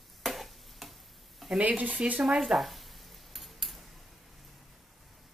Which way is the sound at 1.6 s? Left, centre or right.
Right.